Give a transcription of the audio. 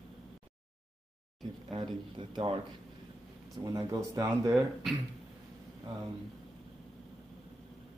Keep adding the dark. So when I goes down there,